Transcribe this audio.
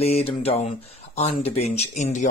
Lay them down on the bench in the